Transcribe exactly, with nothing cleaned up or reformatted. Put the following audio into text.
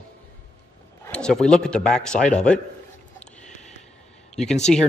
So if we look at the back side of it, you can see here